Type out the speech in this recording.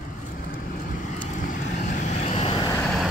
(no speech)